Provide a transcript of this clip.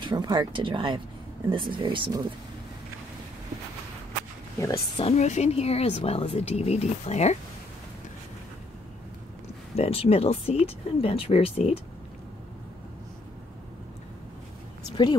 From park to drive, and this is very smooth. You have a sunroof in here as well as a DVD player. Bench middle seat and bench rear seat. It's pretty